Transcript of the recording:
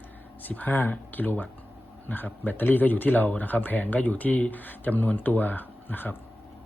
15 กิโลวัตต์นะครับ แบตเตอรี่ก็อยู่ที่เรานะครับ แผงก็อยู่ที่จำนวนตัวนะครับ